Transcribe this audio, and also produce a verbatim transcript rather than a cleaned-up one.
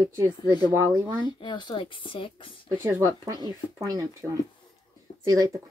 Which is the Diwali one. And also like six. Which is what? Point you point up to them. So you like the